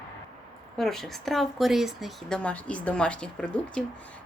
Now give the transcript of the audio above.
Хороших страв корисних і із домашніх продуктів.